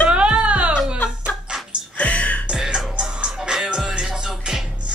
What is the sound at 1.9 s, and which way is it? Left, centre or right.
Music, left.